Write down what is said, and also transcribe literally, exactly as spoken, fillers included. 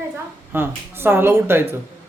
हां, सहाला उठायचं.